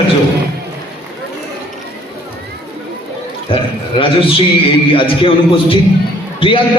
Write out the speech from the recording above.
রাজশ্রী এই আজকে অনুপস্থিত। প্রিয়াঙ্কা।